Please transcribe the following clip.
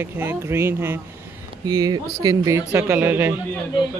है, ग्रीन है, ये स्किन बेज सा कलर है।